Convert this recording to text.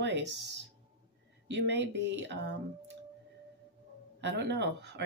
Choice. You may be, I don't know. Are